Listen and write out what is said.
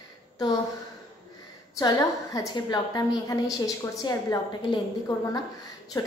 তো চলো আজকের ব্লগটা আমি এখানেই শেষ করছি, আর ব্লগটাকে লেন্দি করবো না, ছোট।